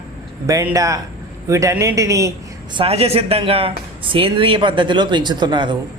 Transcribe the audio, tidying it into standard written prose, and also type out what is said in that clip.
బెండ వీటన్నింటినీ సహజ సిద్ధంగా సేంద్రియ పద్ధతిలో పెంచుతున్నారు.